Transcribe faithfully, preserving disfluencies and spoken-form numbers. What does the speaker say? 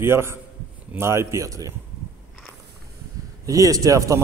Вверх на Айпетри. Есть и автомобиль.